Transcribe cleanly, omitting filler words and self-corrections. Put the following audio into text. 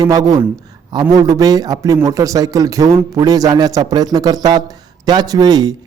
मागून अमोल डुबे आपली मोटरसायकल घेऊन पुढे जाण्याचा प्रयत्न करतात. त्याचवेळी.